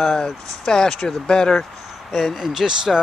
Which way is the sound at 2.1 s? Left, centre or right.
Centre.